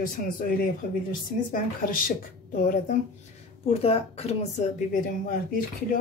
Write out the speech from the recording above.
İstiyorsanız öyle yapabilirsiniz. Ben karışık doğradım. Burada kırmızı biberim var 1 kilo.